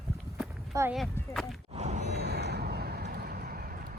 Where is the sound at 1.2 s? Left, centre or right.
Centre.